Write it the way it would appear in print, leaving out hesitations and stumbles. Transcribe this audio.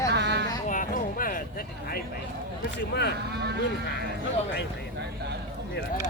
เพราะว่าเขามาถ้าจะขายไปมันซื้อมา15,000เขาก็ขายไป นี่แหละ